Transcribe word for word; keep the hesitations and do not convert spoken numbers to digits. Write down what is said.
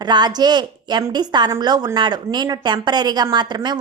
రాజే ఎండి స్థానంలో ఉన్నాడు. నేను టెంపరీగా మాత్రమే.